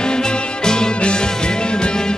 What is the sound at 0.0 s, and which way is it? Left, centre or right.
Music, left.